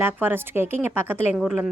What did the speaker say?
Black forest cake இங்கே பக்கத்தில் எங்கள் ஊரில்.